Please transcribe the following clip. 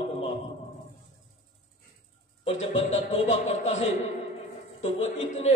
को माफ। और जब बंदा तौबा करता है तो वो इतने।